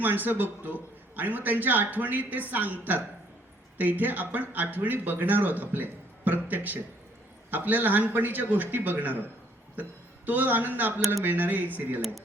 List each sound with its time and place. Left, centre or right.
0.0 s speech: right
10.2 s speech: right